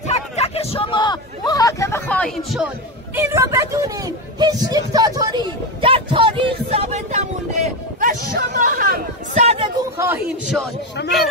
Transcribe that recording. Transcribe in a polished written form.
تک تک شما محاکمه خواهیم شد. این رو بدونین هیچ دیکتاتوری در تاریخ ثابت نمونده و شما هم سرنگون خواهیم شد. این.